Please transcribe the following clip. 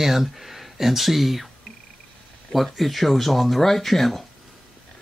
And see what it shows on the right channel.